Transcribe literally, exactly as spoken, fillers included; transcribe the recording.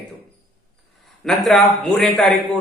ನಂತರ ಮೂರನೇ ತಾರೀಕು.